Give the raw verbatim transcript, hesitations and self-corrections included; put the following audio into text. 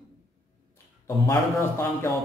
तो मारण का स्थान क्या होता?